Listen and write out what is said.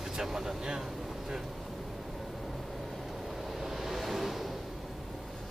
Kecamatannya.